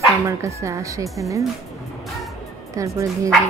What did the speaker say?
আমার কাছে আসে এখানে। তারপরে ধীরে ধীরে।